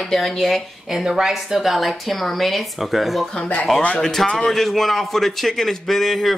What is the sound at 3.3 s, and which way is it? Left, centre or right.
Speech, left.